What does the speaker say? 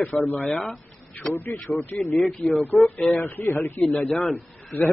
फरमाया, छोटी छोटी नेकियों को ऐसी हल्की न जान।